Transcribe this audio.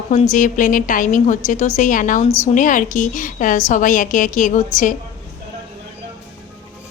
এখন যে প্লেনের টাইমিং হচ্ছে, তো সেই অ্যানাউন্স শুনে আর কি সবাই একে একে এগোচ্ছে।